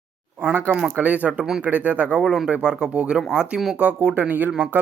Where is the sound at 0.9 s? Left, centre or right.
Right.